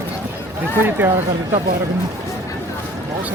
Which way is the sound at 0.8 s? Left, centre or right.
Right.